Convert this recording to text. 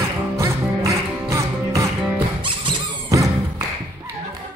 (no speech)